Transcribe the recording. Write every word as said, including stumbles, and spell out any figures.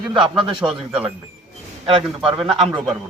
কিন্তু আপনাদের সহযোগিতা লাগবে। এরা কিন্তু পারবে না, আমরাও পারবো না।